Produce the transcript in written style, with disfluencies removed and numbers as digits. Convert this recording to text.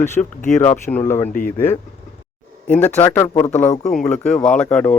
Shift கீர் option உள்ள வண்டி இது. இந்த டிராக்டர் பொறுத்தளவுக்கு உங்களுக்கு வாழைக்காடு.